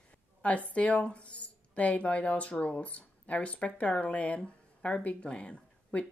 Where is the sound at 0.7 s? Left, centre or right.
Left.